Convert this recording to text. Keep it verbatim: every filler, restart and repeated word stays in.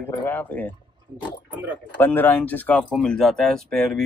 दिख रहा है यहाँ पे पंद्रह इंच का आपको मिल जाता है स्पेयर।